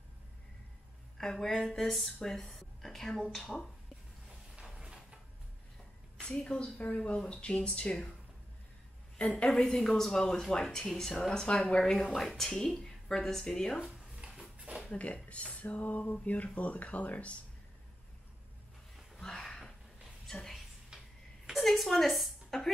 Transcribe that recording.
I wear this with a camel top. See, it goes very well with jeans too. And everything goes well with white tee, so that's why I'm wearing a white tee for this video. Look at, so beautiful, the colors. Wow, so nice. This next one is a pretty